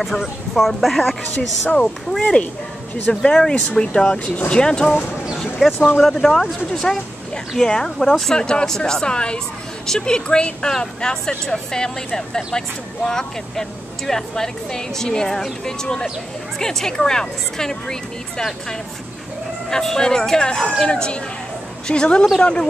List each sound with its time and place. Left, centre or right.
0.1 s speech: centre
1.3 s speech: left
5.6 s speech: centre
5.9 s speech: centre
19.7 s speech: centre